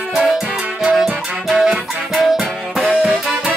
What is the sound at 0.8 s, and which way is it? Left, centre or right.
Music, centre.